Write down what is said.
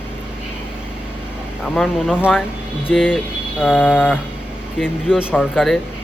আমার মনে হয় যে কেন্দ্রীয় সরকারের।